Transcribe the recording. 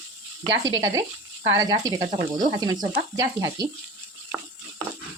ಜಾಸ್ತಿ ಬೇಕಾದರೆ, ಖಾರ ಜಾಸ್ತಿ ಬೇಕಾದ್ರೆ ತಗೊಳ್ಬೋದು. ಹಸಿಮೆಣಸು ಸ್ವಲ್ಪ ಜಾಸ್ತಿ ಹಾಕಿ.